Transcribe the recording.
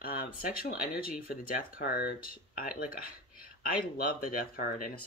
Sexual energy for the Death card. I love the Death card in a